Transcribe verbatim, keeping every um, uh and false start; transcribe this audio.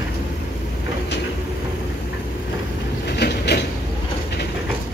(no speech)